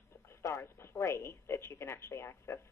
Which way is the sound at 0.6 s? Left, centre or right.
Left.